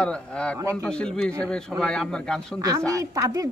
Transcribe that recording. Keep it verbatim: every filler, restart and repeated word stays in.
কণ্ঠশিল্পী হিসেবে সবাই আপনার গান শুনতে চায়। আমি তাদের।